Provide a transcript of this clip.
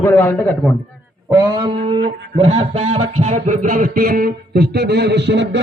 వాళ్ళంటే కట్టుకోండి. ఓం గృహస్థాపక్ష దుర్గవృష్టియం తుష్టి.